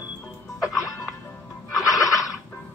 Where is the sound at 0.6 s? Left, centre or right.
Left.